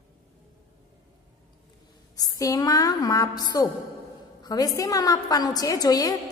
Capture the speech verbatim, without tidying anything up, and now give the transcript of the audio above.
શેમાં માપશો? હવે શેમાં માપવાનું છે જોઈએ.